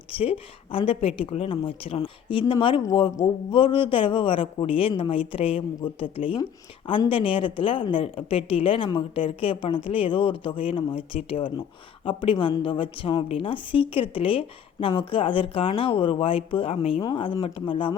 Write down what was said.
வச்சு அந்த பெட்டிக்குள்ளே நம்ம வச்சிடணும். இந்த மாதிரி ஒவ்வொரு தடவை வரக்கூடிய இந்த மைத்ரேய முகூர்த்தத்துலேயும் அந்த நேரத்தில் அந்த பெட்டியில் நம்மக்கிட்ட இருக்க பணத்தில் ஏதோ ஒரு தொகையை நம்ம வச்சுக்கிட்டே வரணும். அப்படி வச்சோம் அப்படின்னா சீக்கிரத்திலே நமக்கு அதற்கான ஒரு வாய்ப்பு அமையும். அது மட்டும் இல்லாமல்.